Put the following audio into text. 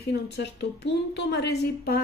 Fino a un certo punto, ma resi.